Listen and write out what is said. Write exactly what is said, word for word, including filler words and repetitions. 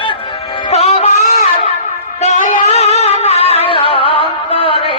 তোমার দয়া নাই অন্তরে।